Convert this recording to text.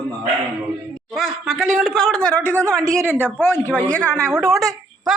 പോ മക്കളെ, ഇങ്ങോട്ട് പോ. അവിടെ റോട്ടിൽ നിന്ന് വണ്ടി കയറി പോ, എനിക്ക് വയ്യ കാണാൻ. ഓട് ഓട് പോ.